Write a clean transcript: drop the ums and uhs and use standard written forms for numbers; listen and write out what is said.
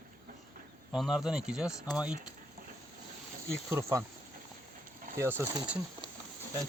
Onlardan ekeceğiz ama ilk turfan piyasası için ben